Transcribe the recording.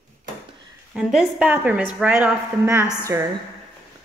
And this bathroom is right off the master.